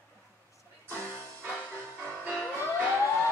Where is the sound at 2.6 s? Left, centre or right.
Left.